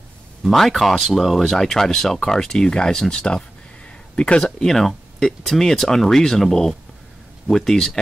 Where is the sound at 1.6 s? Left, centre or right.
Centre.